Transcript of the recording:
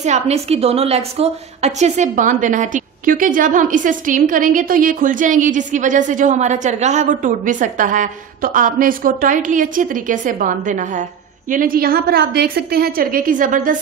आपने इसकी दोनों लेग्स को अच्छे से बांध देना है, ठीक, क्योंकि जब हम इसे स्टीम करेंगे तो ये खुल जाएंगी, जिसकी वजह से जो हमारा चरगा है वो टूट भी सकता है। तो आपने इसको टाइटली अच्छे तरीके से बांध देना है। ये लें जी, यहाँ पर आप देख सकते हैं चरगे की जबरदस्त।